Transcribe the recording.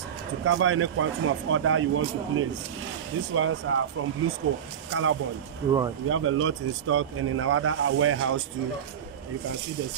To cover any quantum of order you want to place. These ones are from BlueScope, Colorbond. Right. We have a lot in stock and in our other warehouse too. You can see the